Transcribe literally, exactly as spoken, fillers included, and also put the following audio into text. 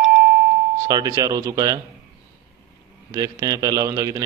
साढ़े चार हो चुका है। देखते हैं पहला बंदा कितने।